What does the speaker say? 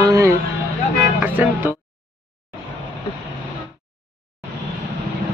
Hei a sen tu.